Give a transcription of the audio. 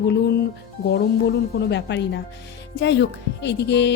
বলুন গরম বলুন কোনো ব্যাপারই না। যাই হোক, এইদিকে।